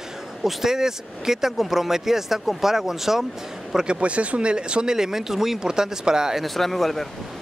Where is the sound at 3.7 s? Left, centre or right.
Centre.